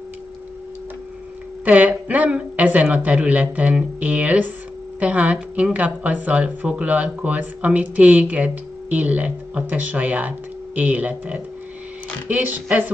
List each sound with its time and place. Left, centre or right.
1.6 s speech: centre